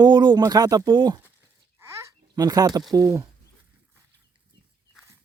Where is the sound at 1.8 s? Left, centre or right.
Right.